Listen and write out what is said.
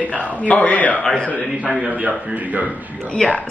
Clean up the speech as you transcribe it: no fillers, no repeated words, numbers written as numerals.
To go. Oh yeah. I said anytime you have the opportunity to go, you should go. Yeah.